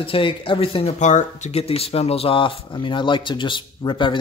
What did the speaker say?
To take everything apart to get these spindles off. I mean, I like to just rip everything.